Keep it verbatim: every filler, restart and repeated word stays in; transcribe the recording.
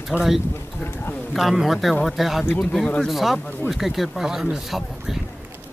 थोड़ा ही काम होते होते अभी तो बिल्कुल सब उसके कृपा से हमें सब हो गए।